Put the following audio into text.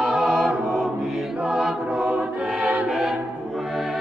Milagro del encuentro.